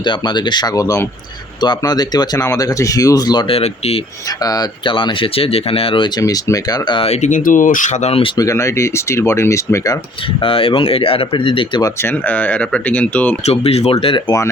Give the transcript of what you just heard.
আপনাদেরকে স্বাগতম। তো আপনারা দেখতে পাচ্ছেন আমাদের কাছে হিউজ লটের একটি চালান এসেছে, যেখানে রয়েছে মিস্ট মেকার। এটি কিন্তু সাধারণ মিস্ট মেকার নয়, এটি স্টিল বডির মিস্ট মেকার। এবং এই অ্যাডাপ্টারটি দেখতে পাচ্ছেন, অ্যাডাপ্টারটি কিন্তু 24 ভোল্টের 1।